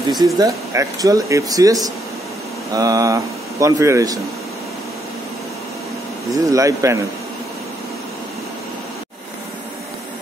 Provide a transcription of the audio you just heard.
This is the actual FCS configuration. This is live panel.